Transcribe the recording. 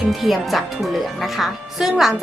มเทียมจากถั่วเหลืองนะคะ ซึ่งหลัง